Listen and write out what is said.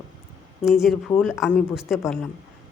নিজের ভুল আমি বুঝতে পারলাম।